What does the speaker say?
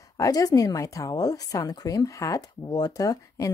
I just need my towel, sun cream, hat, water, and